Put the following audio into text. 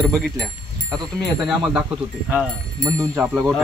बघितल्या. आता तुम्ही येताना आम्हाला दाखवत होते बंधूंचा आपला गोठा.